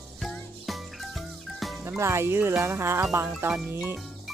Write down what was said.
น้ำลายยืดแล้วนะคะอาบังตอนนี้